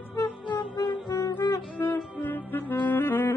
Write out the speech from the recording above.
(no speech)